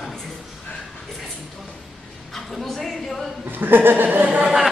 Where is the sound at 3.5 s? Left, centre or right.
Right.